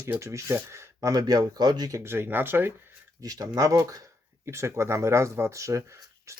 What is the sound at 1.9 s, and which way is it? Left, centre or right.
Speech, right.